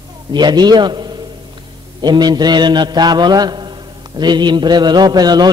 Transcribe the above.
Di a Dio, e mentre erano a tavola li rimproverò per la loro.